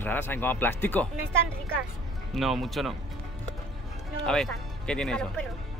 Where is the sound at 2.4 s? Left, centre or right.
Centre.